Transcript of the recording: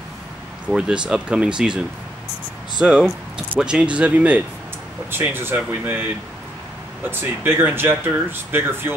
for this upcoming season. So, what changes have you made? What changes have we made? Let's see, bigger injectors, bigger fuel